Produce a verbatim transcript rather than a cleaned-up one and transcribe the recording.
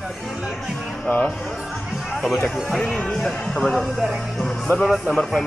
Ah, coba cek. Coba cek. Bat, bat, bat, member premium.